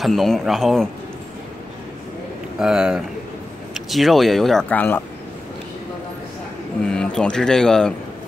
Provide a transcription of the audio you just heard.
很浓，然后，鸡肉也有点干了。总之这个。